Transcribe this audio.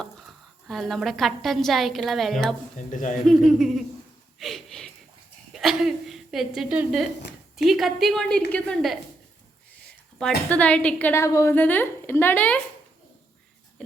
നമ്മുടെ കട്ടൻ ചായക്കുള്ള വെള്ളം എന്റെ ചായ എടുക്കരുത്. വെച്ചിട്ടുണ്ട്. തീ കത്തിക്കൊണ്ടിരിക്കുന്നുണ്ട്. അപ്പൊ അടുത്തതായിട്ട് ഇക്കടാ പോകുന്നത് എന്താണ്?